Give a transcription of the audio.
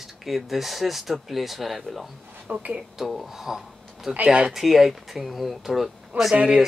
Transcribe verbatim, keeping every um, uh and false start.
કે this is the place where I belong. Okay તો હા, તો ત્યારથી I think હું થોડો વધારે. સિરિયસ.